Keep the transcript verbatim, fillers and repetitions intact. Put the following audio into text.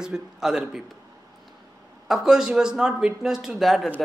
With other people. Of course, she was not witness to that at that.